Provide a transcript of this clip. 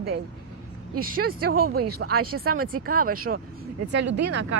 І що з цього вийшло? А ще саме цікаве, що ця людина каже.